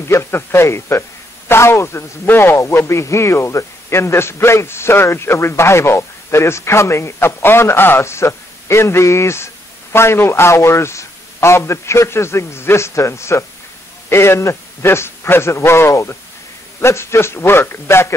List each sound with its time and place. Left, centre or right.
0.0 s a man's voice: left